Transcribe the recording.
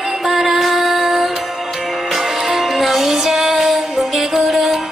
바람 나 이제 뭉게구름.